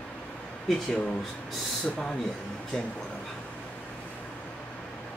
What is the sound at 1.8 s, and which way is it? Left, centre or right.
Speech, centre.